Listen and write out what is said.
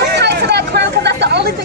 Tight to that crown because that's the only thing.